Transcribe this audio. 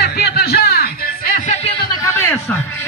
70 já! É 70 na cabeça!